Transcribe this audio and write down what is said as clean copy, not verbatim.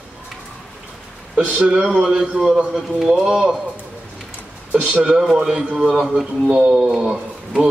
Esselamu Aleyküm ve Rahmetullah. Esselamu Aleyküm ve Rahmetullah.